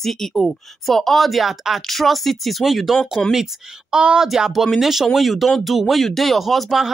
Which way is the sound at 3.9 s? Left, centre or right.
Right.